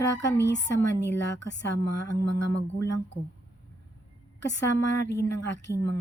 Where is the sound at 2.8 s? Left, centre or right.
Left.